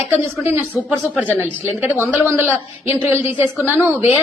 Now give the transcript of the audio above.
లెక్కను చూసుకుంటే నేను సూపర్ సూపర్ జర్నలిస్టులు. ఎందుకంటే వందల వందల ఇంటర్వ్యూలు తీసేసుకున్నాను.